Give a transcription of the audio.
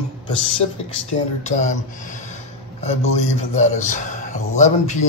Pacific Standard Time. I believe that is 11 p.m.